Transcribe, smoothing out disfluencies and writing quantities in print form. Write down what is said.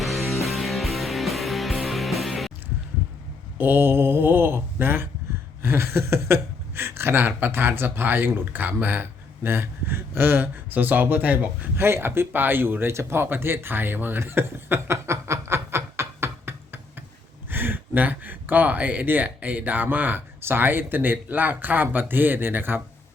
โอ้นะ ขนาดประธานสภายังหลุดขำมานะ สสเพื่อไทยบอกให้อภิปรายอยู่ในเฉพาะประเทศไทยว่างั้น นะก็ไอ้เนี่ยไอ้ดราม่าสายอินเทอร์เน็ตลากข้ามประเทศเนี่ยนะครับ